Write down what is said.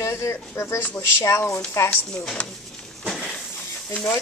Rivers were shallow and fast-moving. The North